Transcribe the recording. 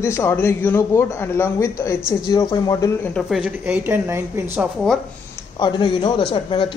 This Arduino Uno board and along with H605 module interfaced 8 and 9 pins of our Arduino Uno, that's Atmega.